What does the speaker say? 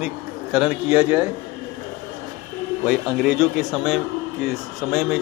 करण किया जाए। वही अंग्रेज़ों के समय में।